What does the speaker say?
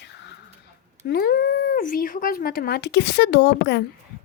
Ну, в Ігора з математики все добре.